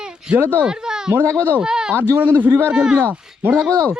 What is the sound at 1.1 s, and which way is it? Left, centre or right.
Speech, right.